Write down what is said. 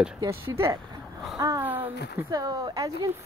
Yes, she did. So as you can